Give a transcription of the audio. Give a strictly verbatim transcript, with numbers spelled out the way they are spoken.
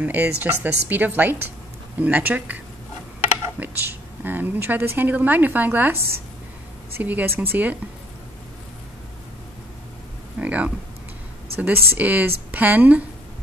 Is just the speed of light in metric, which I'm gonna try this handy little magnifying glass. See if you guys can see it. There we go. So this is pen.